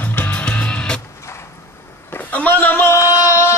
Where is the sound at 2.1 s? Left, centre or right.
Left.